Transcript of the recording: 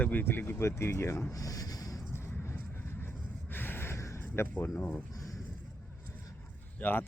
ബീച്ചിലേക്ക് ഇപ്പോൾ എത്തിയിരിക്കുകയാണ്. എന്റെ പൊന്നോ, രാത്രി.